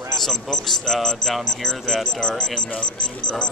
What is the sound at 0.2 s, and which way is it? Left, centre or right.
A man's voice, centre.